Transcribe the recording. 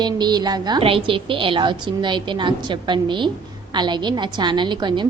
ఇలాగా ట్రై చేసి ఎలా వచ్చిందో అయితే నాకు చెప్పండి. అలాగే నా ఛానల్ని కొంచెం